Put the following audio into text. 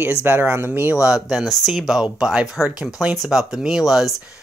Is better on the Miele than the Sebo, but I've heard complaints about the Mieles.